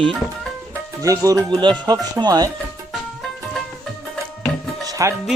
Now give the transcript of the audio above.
যে গরুগুলো সব সময় 60 দিন।